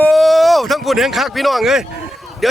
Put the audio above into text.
ทั้งพุ่นแห่งคักพี่น้องเอ้ย